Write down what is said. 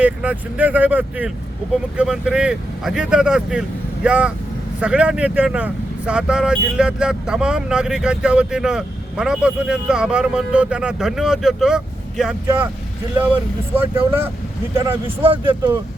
एकनाथ शिंदे साहेब असतील, उपमुख्यमंत्री अजितदादा असतील, या सगळ्या नेत्यांना सातारा जिल्ह्यातल्या तमाम नागरिकांच्या वतीनं मनापासून यांचा आभार मानतो, त्यांना धन्यवाद देतो की आमच्या जिल्ह्यावर विश्वास ठेवला. मी त्यांना विश्वास देतो.